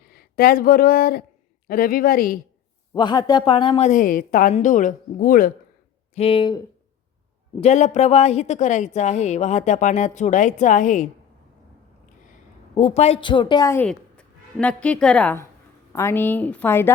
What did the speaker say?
त्याचबरोबर रविवारी वाहत्या पाण्यामध्ये तांदूळ, गूळ हे जलप्रवाहित करायचं आहे, वाहत्या पाण्यात सोडायचं आहे. उपाय छोटे आहेत, नक्की करा आणि फायदा.